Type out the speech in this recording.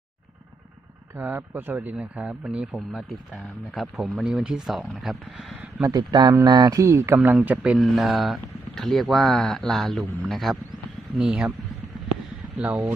ครับก็สวัสดีนะครับ วันนี้ผมมาติดตามนะครับ ผมวันนี้วันที่2นะครับ มาติดตามนาที่กำลังจะเป็น เขาเรียกว่าลาหลุมนะครับ นี่ครับ เรา